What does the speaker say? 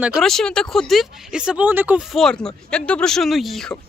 Коротше, він так ходив, і це було некомфортно. Як добре, що він уїхав.